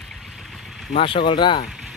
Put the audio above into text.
মা সকলরা।